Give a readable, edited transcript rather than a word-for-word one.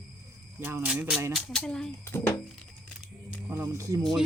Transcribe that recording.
ยาวหน่อยไม่เป็นไรนะ ไม่เป็นไร เพราะเรามันขี้โม้อยู่